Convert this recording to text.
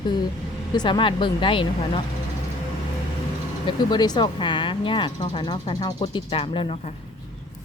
คือสามารถเบิ่งได้เนาะค่ะเนาะ ก็คือบ่ได้ซอกหายากเนาะค่ะเนาะคันเฮากดติดตามแล้วเนาะค่ะ